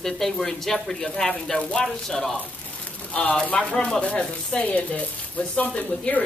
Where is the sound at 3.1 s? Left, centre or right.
Left.